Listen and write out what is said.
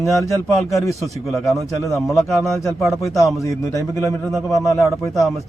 പറഞ്ഞാൽ ചിലപ്പോൾ ആൾക്കാർ വിശ്വസിക്കൂല. കാരണം വെച്ചാൽ നമ്മളെ കാരണം ചിലപ്പോൾ അവിടെ പോയി താമസിക്കും. 250 കിലോമീറ്റർ എന്നൊക്കെ പറഞ്ഞാൽ അവിടെ പോയി താമസിച്ച്.